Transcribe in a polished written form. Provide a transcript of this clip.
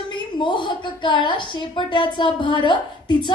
मी मोहक काळा शेपट्याचा भार तिचा.